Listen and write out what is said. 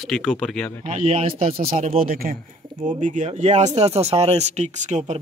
Stick के ऊपर गया बैठा। हाँ, ये आहिस्ता आहिस्ता सारे वो देखें, वो भी गया, ये आहिस्ता आहिस्ता सारे स्टिक्स के ऊपर।